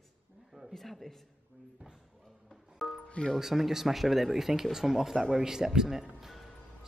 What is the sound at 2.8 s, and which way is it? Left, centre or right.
Music, centre.